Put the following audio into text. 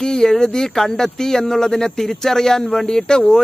എഴുതി കണ്ടെത്തി എന്നുള്ളതിനെ തിരിച്ചറിയാൻ വേണ്ടിയിട്ട്.